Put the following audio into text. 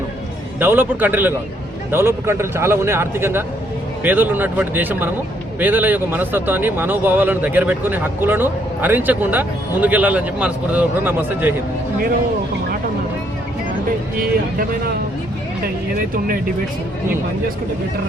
Developed కంట్రీలు కాదు, developed కంట్రీలు చాలా ఉన్నాయి. ఆర్థికంగా పేదలు ఉన్నటువంటి దేశం మనము. పేదల యొక్క మనస్తత్వాన్ని, మనోభావాలను దగ్గర పెట్టుకుని హక్కులను హరించకుండా ముందుకెళ్లాలని చెప్పి మనస్ఫూర్తిగా. నమస్తే, జై హింద్. మీరు ఒక మాట అన్నారు, అంటే ఈ అడ్డమైన అంటే ఏదైతే ఉన్నాయో డిబేట్స్, ఈ బంద్ చేసుకుంటే బెటర్.